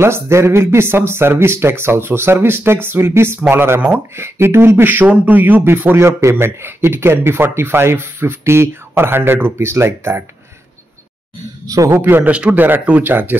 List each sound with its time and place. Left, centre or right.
0.0 s speech: right
11.6 s speech: right
12.0 s speech: right